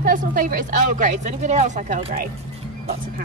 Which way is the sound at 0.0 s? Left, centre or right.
Right.